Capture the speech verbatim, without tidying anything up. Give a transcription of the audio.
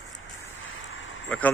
Bakalım.